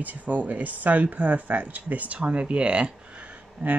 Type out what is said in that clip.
Beautiful. It is so perfect for this time of year.